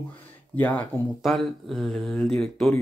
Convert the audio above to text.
Ya como tal el directorio.